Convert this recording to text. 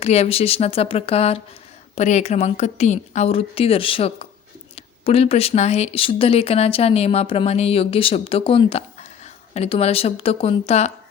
क्रियाविशेषणाचा प्रकार पर्याय क्रमांक 3, आवृत्तीदर्शक. पुढील प्रश्न आहे, शुद्धलेखनाच्या नियमाप्रमाणे योग्य शब्द कोणता? आणि तुम्हाला शब्द कोणता?